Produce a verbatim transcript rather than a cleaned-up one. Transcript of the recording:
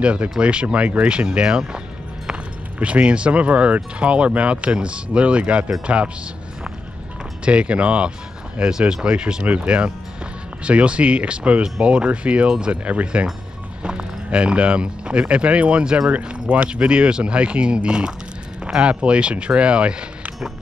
Of the glacier migration down, which means some of our taller mountains literally got their tops taken off as those glaciers moved down. So you'll see exposed boulder fields and everything. And um, if, if anyone's ever watched videos on hiking the Appalachian Trail, I,